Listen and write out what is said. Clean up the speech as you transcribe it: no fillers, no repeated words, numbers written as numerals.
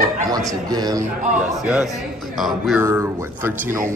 Once again. Yes, yes. We're, what, 1301?